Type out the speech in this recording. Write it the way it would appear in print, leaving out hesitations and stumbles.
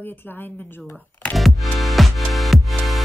العين من جوا.